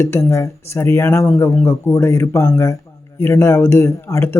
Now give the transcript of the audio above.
செலுத்துங்க. சரியானவங்க உங்க கூட இருப்பாங்க. இரண்டாவது, அடுத்த.